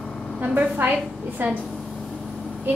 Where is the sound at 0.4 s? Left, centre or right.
Right.